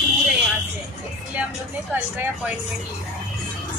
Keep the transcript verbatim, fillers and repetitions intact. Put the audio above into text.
दूर है यहाँ से, इसलिए हम लोग ने कल का अपॉइंटमेंट लिया है।